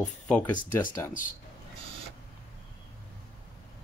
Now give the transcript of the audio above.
Focus distance.